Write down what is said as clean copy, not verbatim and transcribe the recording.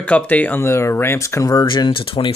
Quick update on the ramps conversion to 24.